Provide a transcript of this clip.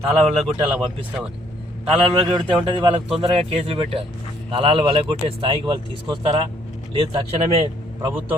తాళాలు వలగొట్టి అలా పంపిస్తామని. తాళాలు వలగొడితే ఉంటుంది, వాళ్ళకి తొందరగా కేసులు పెట్టారు. తాళాలు వలగొట్టే స్థాయికి వాళ్ళు తీసుకొస్తారా లేదు తక్షణమే ప్రభుత్వం.